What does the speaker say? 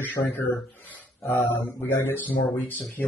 Shrinker. We got to get some more weeks of healing.